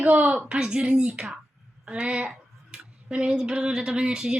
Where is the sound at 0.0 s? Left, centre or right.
Right.